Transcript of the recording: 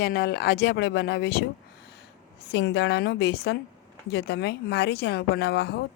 Channel. આજે આપણે બનાવીશું સિંગદાણાનું બેસન. જો તમે મારી ચેનલ પર નવા હો.